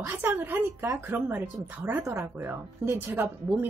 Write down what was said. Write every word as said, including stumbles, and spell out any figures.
화장을 하니까 그런 말을 좀 덜 하더라고요. 근데 제가 몸이